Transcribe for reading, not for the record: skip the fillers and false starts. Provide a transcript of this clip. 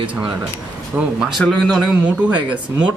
ঝামেলাটা। ও মাশাআল্লাহ কিন্তু অনেক মোটু হয়ে গেছে।